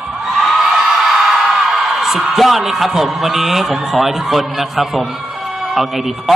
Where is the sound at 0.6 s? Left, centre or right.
Centre.